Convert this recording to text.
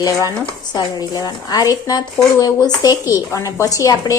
લેવાનું, સાતળી લેવાનું. આ રીતના થોડું એવું શેકી અને પછી આપણે.